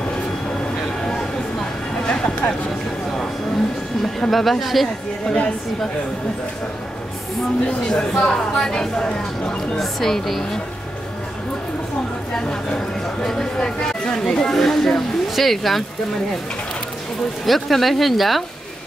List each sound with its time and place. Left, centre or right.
2.0 s a sound: left
4.3 s speech: centre
5.2 s a woman's voice: left
7.9 s speech: centre
9.8 s speech: centre
12.4 s speech: centre
17.5 s speech: centre